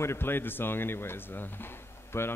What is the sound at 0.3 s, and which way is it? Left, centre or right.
Speech, left.